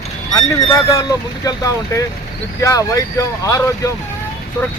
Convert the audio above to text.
అన్ని విభాగాల్లో ముందుకెళ్తా ఉంటే విద్య, వైద్యం, ఆరోగ్యం, సురక్ష.